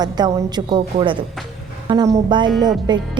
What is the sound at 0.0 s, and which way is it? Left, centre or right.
A woman's voice, centre.